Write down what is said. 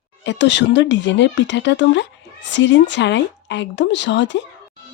এত সুন্দর ডিজাইনের পিঠাটা তোমরা সিরিঞ্জ ছাড়াই একদম সহজে।